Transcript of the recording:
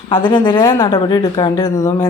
അതിനെതിരെ നടപടി എടുക്കാണ്ടിരുന്നതും.